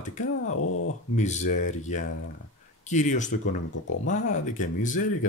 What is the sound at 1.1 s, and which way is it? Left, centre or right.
Speech, centre.